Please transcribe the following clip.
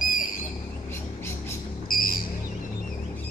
(no speech)